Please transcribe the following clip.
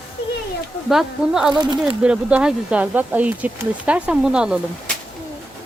Bak bunu alabiliriz böyle. Bu daha güzel. Bak ayıcıklı. İstersen bunu alalım.